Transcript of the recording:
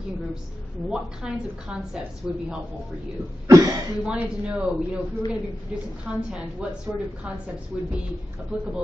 Groups, what kinds of concepts would be helpful for you? We wanted to know, if we were going to be producing content, what sort of concepts would be applicable.